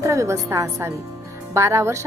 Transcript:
व्यवस्था असावी. 12 वर्ष.